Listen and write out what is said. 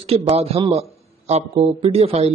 इसके बाद हम आपको PDF file.